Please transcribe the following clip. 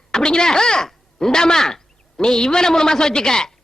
அப்படிங்கிற? இந்தாமா, நீ இவனை 3 மாசம் வச்சுக்க.